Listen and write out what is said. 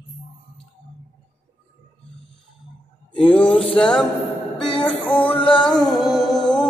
يسبح له.